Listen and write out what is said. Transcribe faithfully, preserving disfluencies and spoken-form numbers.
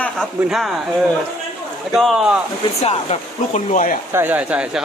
ครับ หมื่นห้าเออ แล้วก็ มันเป็นสระแบบลูกคนรวยอ่ะ ใช่ใช่ใช่ใช่.